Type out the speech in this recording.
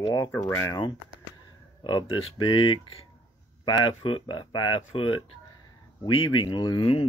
Walk around of this big 5 foot by 5 foot weaving loom.